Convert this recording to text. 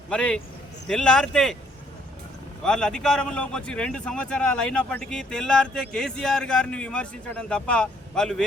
మరి తెల్లారితే వాళ్ళు అధికారంలోకి వచ్చి 2 సంవత్సరాలు అయినప్పటికీ తెల్లారితే కేసీఆర్ గారిని విమర్శించడం తప్ప వాళ్ళు.